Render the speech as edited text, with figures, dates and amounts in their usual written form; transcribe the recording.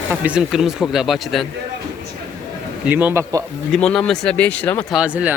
Bak bizim kırmızı koklar bahçeden. Limon bak, limondan mesela 5 lira ama taze.